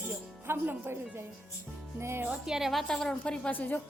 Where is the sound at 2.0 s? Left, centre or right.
Right.